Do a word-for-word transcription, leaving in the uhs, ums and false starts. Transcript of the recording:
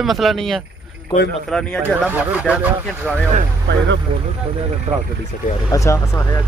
मसला नहीं है, कोई मसला नहीं है जी, अल्लाह माफी दे, के डराने हो। भाई ना बोनट खोलिया ते ट्रक गड्डी सटिया। अच्छा। असां है।